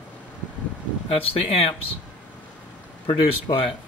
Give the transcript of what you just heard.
That's the amps produced by it.